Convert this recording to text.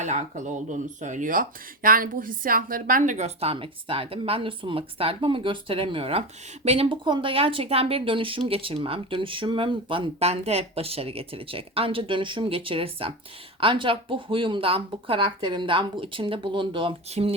Alakalı olduğunu söylüyor. Yani bu hissiyatları ben de göstermek isterdim. Ben de sunmak isterdim ama gösteremiyorum. Benim bu konuda gerçekten bir dönüşüm geçirmem. Dönüşümüm bende hep başarı getirecek. Ancak dönüşüm geçirirsem. Ancak bu huyumdan, bu karakterimden, bu içinde bulunduğum kimlik